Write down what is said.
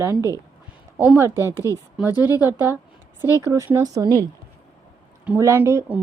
મુલાંડે, ઉંમર 33, મજૂરી કરતા શ્રી કૃષ્ણ સુનિલ મુલાંડે.